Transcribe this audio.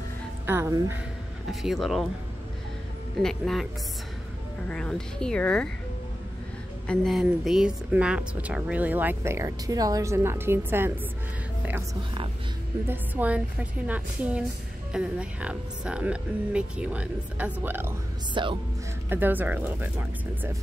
A few little knickknacks around here. And then these mats, which I really like, they are $2.19. They also have this one for $2.19, and then they have some Mickey ones as well. So those are a little bit more expensive.